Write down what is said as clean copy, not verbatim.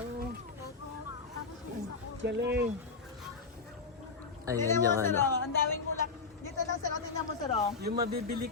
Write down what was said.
Galing. Ayan yung ano. Ang daming bulak. Dito lang sir, oh, tingnan mo sir, oh. Yung mabibili.